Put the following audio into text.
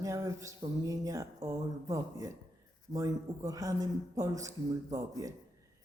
Wspaniałe wspomnienia o Lwowie, moim ukochanym polskim Lwowie.